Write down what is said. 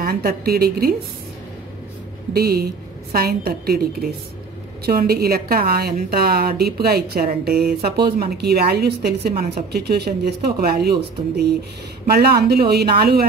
Tan 30 degrees, D sine 30 degrees. చూడండి, ఈ లెక్క ఎంత డీప్గా ఇచ్చారంటే, సపోజ్ మనకి ఈ వాల్యూస్ తెలిసి మనం సబ్స్టిట్యూషన్ చేస్తే ఒక వాల్యూ వస్తుంది. మళ్ళీ అందులో ఈ నాలుగు.